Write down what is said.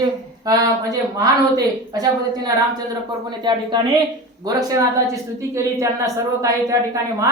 म्हणजे महान होते. अशा पद्धतीने रामचंद्र प्रभूने त्या ठिकाणी गोरक्षनाथाची स्तुती केली. त्यांना सर्व काही त्या ठिकाणी महान.